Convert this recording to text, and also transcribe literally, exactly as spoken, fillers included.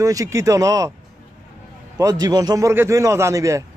তুমি শিক্ষিত ন, তোর জীবন সম্পর্কে তুই নজানিবে।